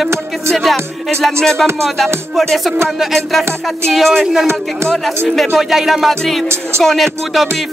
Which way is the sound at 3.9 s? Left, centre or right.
Centre.